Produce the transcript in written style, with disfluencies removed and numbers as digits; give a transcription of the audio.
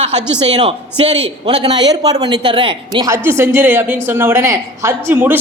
ஹஜ்ஜு செய்யணும். சரி, உனக்கு நான் ஏற்பாடு பண்ணி தர்றேன், நீ ஹஜ்ஜு செஞ்சிரு அப்படின்னு சொன்ன உடனே ஹஜ்ஜு.